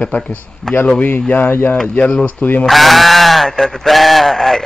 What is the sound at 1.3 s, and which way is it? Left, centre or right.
Speech, left.